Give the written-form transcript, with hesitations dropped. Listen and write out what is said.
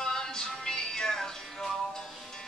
To me as we go.